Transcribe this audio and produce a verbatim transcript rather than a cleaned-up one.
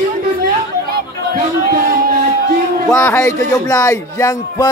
Qua hay cho Dũng Lai, Giang.